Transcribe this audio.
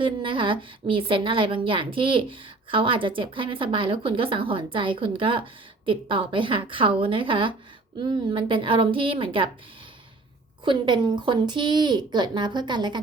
นนะคะ มีเซนส์อะไรบางอย่างที่เขาอาจจะเจ็บไข้ไม่สบาย แล้วคุณก็สังหรณ์ใจ คุณก็ติดต่อไปหาเขานะคะมันเป็นอารมณ์ที่เหมือนกับ คุณเป็นคนที่เกิดมาเพื่อกันและกัน